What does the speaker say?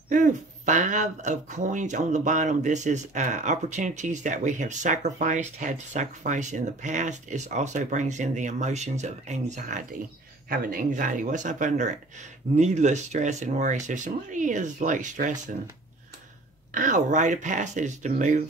Ooh, Five of Coins on the bottom. This is opportunities that we have sacrificed, had to sacrifice in the past. It also brings in the emotions of anxiety. Having anxiety. What's up under it? Needless stress and worry. So somebody is like stressing. I'll rite of passage to move.